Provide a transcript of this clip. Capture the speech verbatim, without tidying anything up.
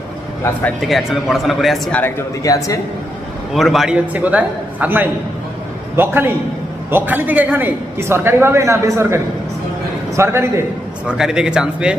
Class five থেকে একসঙ্গে পড়াশোনা করে আসছি। আর একজন ওদিকে আছে, ওর বাড়ি হচ্ছে কোথায়? সাত মাইল, বকখালি। বকখালি থেকে এখানে কি সরকারিভাবে না বেসরকারি? সরকারিতে। সরকারি থেকে চান্স পেয়ে।